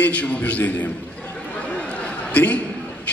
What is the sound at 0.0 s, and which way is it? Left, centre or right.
Speech, left.